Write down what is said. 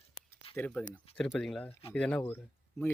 திருப்பதிண்ணா. திருப்பதிங்களா? இது என்ன ஊர்?